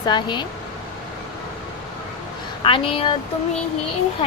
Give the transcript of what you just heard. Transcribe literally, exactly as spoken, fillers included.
आहे. आणि तुम्ही ही.